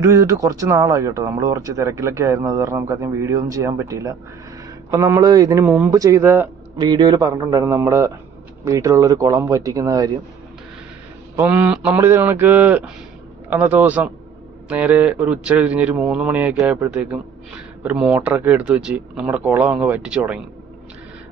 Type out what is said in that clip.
ചെയ്തിട്ട് കുറച്ച് നാളായി കേട്ടോ. നമ്മൾ കുറച്ച് തിരക്കിലൊക്കെ ആയിരുന്നു, അത് കാരണം നമുക്കധികം വീഡിയോ ഒന്നും ചെയ്യാൻ പറ്റിയില്ല. അപ്പം നമ്മൾ ഇതിന് മുമ്പ് ചെയ്ത വീഡിയോയിൽ പറഞ്ഞിട്ടുണ്ടായിരുന്നു നമ്മുടെ വീട്ടിലുള്ളൊരു കുളം വറ്റിക്കുന്ന കാര്യം. അപ്പം നമ്മളിത് കണക്ക് അന്നത്തെ ദിവസം നേരെ ഒരു ഉച്ച കഴിഞ്ഞൊരു 3 മണിയൊക്കെ ആയപ്പോഴത്തേക്കും ഒരു മോട്ടറൊക്കെ എടുത്ത് വെച്ച് നമ്മുടെ കുളം അങ്ങ് വറ്റിച്ച് തുടങ്ങി.